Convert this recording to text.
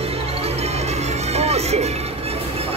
Awesome.